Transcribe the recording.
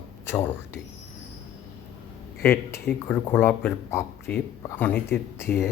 জলটি। এটি করে গোলাপের পাপড়ি পানিতে দিয়ে।